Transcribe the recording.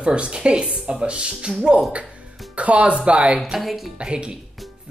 First case of a stroke caused by a hickey. A hickey.